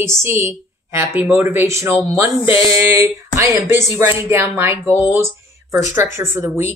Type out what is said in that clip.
C. Happy Motivational Monday. I am busy writing down my goals for structure for the week.